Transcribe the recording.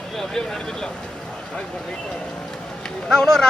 நான் இன்னொரு.